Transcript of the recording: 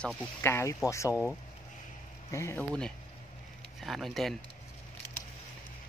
សពុះផ្កាវាពណ៌សណាអូនេះស្អាតមែនទែន។